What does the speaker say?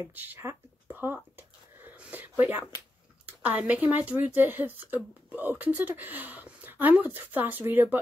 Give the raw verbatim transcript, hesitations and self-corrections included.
Jackpot. But yeah, I'm making my through this. Uh, consider I'm a fast reader, but.